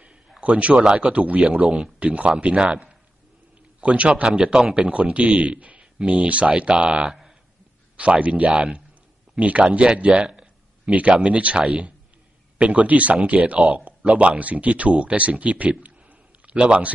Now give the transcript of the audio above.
คนชั่วร้ายก็ถูกเหวี่ยงลงถึงความพินาศ คนชอบธรรมจะต้องเป็นคนที่มีสายตา ฝ่ายวิญญาณ มีการแยกแยะ มีการวินิจฉัย เป็นคนที่สังเกตออกระหว่างสิ่งที่ถูกและสิ่งที่ผิด ระหว่าง